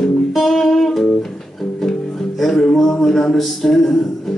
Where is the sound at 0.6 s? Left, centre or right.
Centre.